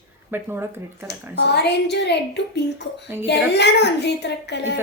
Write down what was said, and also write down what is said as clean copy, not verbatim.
But ನೋಡೋಕೆ red ಥರ ಕಾಣಿಸುತ್ತೆ. Orange, red, pink. ನಂಗೆ ಈ ಎಲ್ಲಾನು ಒಂದೇ ಥರ ಕಲರ್.